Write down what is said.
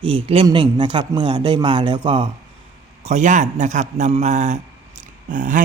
อีกเล่มหนึ่งนะครับ เมื่อได้มาแล้วก็ ขออนุญาตนะครับนำมา ให้